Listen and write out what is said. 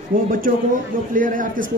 वो बच्चों को जो प्लेयर है आपके।